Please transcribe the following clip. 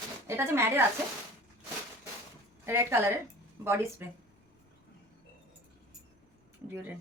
এটা যে ম্যাডের আছে, রেড কালারের body spray, deodorant.